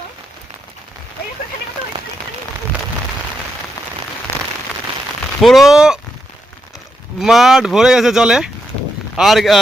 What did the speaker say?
পুরো মাঠ ভরে গেছে জলে। আর।